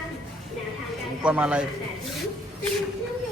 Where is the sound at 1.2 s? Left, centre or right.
Centre.